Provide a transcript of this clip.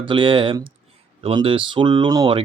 இது வந்து சுள்ளுன்னு.